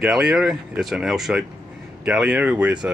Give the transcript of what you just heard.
Galley area. It's an L-shaped galley area with